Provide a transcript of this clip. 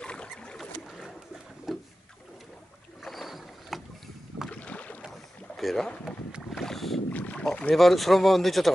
ペラ？あ、メバル、そのまま抜いちゃった。